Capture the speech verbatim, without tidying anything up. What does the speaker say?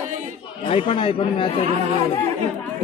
అయిపోయినా అయిపోయినా మ్యాచ్ అయిపోయినా.